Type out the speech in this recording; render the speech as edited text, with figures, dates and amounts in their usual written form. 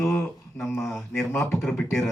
ನಮ್ಮ ನಿರ್ಮಾಪಕರು ಬಿಟ್ಟಿರೋ.